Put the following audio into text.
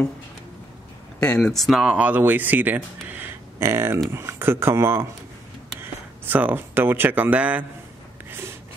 And it's not all the way seated and could come off. So double check on that.